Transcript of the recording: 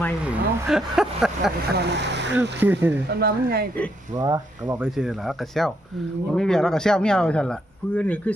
เอ้า มันว่ามันใหญ่ติ บ่ก็บอกไปซื่อล่ะก็แซว มันมีเวียกแล้วก็แซวเมียเราซั่นล่ะ พื้นนี่คือ